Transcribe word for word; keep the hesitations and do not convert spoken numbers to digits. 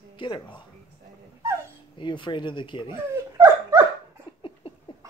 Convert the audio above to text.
Get it, Roll. Pretty excited. Are you afraid of the kitty?